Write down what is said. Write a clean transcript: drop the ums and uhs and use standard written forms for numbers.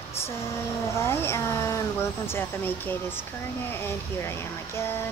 So, hi and welcome to FMA Katie's Corner, and here I am again.